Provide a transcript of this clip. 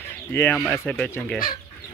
ये हम ऐसे बेचेंगे।